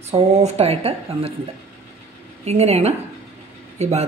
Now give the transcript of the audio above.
സോഫ്റ്റായിട്ട് വന്നിട്ടുണ്ട്. ഇങ്ങനെയാണ് ഈ.